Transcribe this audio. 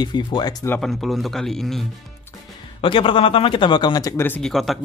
Vivo X80 untuk kali ini. Oke, pertama-tama kita bakal ngecek dari segi kotak.